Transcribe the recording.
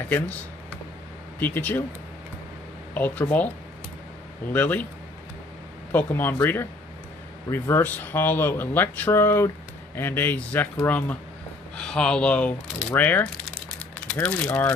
Ekans, Pikachu, Ultra Ball, Lily, Pokemon Breeder, Reverse Holo Electrode, and a Zekrom Holo Rare. So here we are.